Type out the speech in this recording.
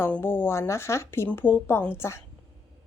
องบัวนะคะ พิมพ์พุงป่องจ้ะ